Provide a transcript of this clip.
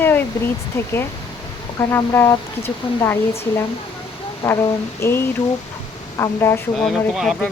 ওই ব্রিজ থেকে ওখানে আমরা কিছুক্ষণ দাঁড়িয়েছিলাম, কারণ এই রূপ আমরা সুবর্ণরেখার।